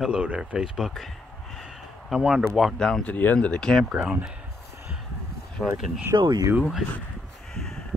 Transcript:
Hello there, Facebook. I wanted to walk down to the end of the campground so I can show you.